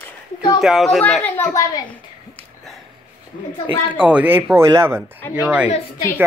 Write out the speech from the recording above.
2000. 11, 11. It's 11. Oh, it's April 11th. You're right.